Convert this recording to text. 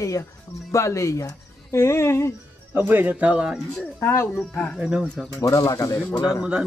Baleia. A mulher já tá lá ainda. Tá ou não tá? É não, tá. Bora lá, galera. Bora lá.